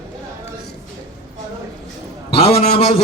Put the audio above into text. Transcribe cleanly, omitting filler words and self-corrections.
భావనామ.